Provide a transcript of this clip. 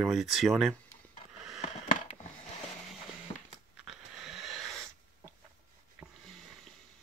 Prima edizione.